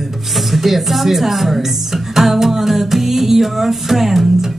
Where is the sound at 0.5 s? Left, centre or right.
Centre.